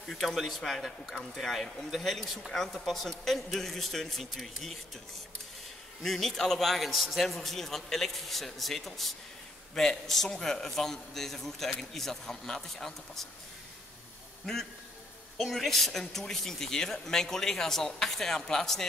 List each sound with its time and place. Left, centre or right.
0.1 s a man's voice: centre
6.0 s a man's voice: centre
14.4 s a man's voice: centre